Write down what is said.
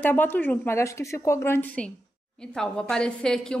Até boto junto, mas acho que ficou grande sim. Então, vou aparecer aqui.